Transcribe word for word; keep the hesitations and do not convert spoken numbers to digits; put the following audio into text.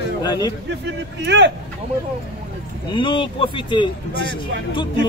Nan Nip. Nous profitons tout.